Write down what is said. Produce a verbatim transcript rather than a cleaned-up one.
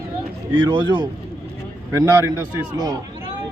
ఈరోజు పెన్నార్ ఇండస్ట్రీస్లో.